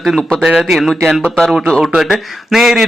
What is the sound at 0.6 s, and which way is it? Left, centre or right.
Speech, centre.